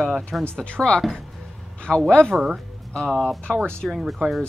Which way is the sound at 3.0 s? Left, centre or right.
Centre.